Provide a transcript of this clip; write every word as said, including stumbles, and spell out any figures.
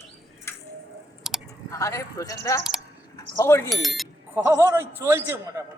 আরে প্রসেনদা, খবর কি? খবর ওই চলছে মোটামুটি।